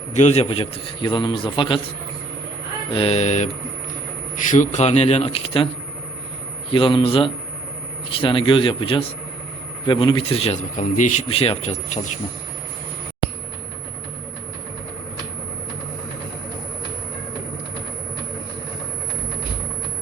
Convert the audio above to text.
Göz yapacaktık yılanımızda fakat şu karnelyan akikten yılanımıza iki tane göz yapacağız ve bunu bitireceğiz bakalım. Değişik bir şey yapacağız çalışma.